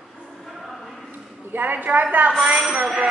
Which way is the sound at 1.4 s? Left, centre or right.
Right.